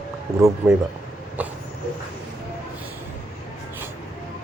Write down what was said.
Group మీద.